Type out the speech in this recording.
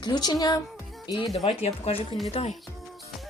Включення. І давайте я покажу, як він літає.